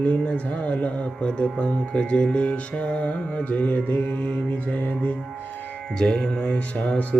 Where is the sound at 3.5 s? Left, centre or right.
Left.